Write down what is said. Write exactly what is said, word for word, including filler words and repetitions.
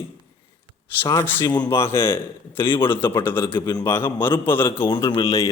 சாட்சி முன்பாக தெளிவுபடுத்தப்பட்டதற்கு பின்பாக மறுப்பதற்கு ஒன்றுமில்லை.